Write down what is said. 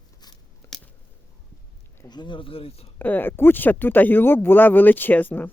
Уже не разгорится. Куча тут гілок була величезна.